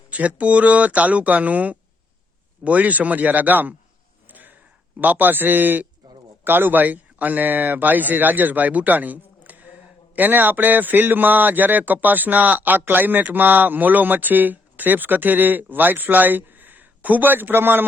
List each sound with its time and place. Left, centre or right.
0.1 s a man's voice: right
4.3 s a sound: right
6.4 s a man's voice: right